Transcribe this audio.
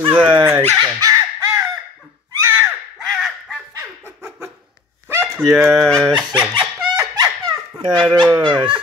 Зайка. Яша. Хорош.